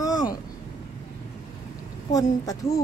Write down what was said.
อง ป่นปลาทู